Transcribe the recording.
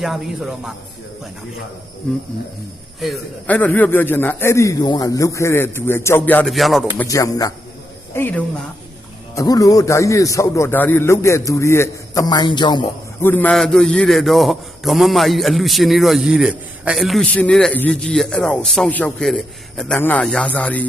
ကြပြီဆိုတော့မှဝင်တာဗျာ။အဲ့လို အဲ့တော့ဒီလိုပြောချင်တာအဲ့ဒီတုန်းကလုတ်ခဲ့တဲ့သူရဲ့ကြောက်ပြားတစ်ပြားတော့မကြံဘူးလား။ အဲ့ဒီတုန်းက အခုလိုဒါကြီးတွေဆောက်တော့ဒါတွေလုတ်တဲ့သူတွေရဲ့တမိုင်းเจ้าပေါ့။အခုဒီမှာသူရေးတယ်တော့ဒေါ်မမကြီးအလူရှင်တွေတော့ရေးတယ်။အဲအလူရှင်တွေရဲ့အရေးကြီးရဲ့အဲ့ဒါကိုစောင့်ရှောက်ခဲ့တဲ့အတန်ကရာဇာတွေ။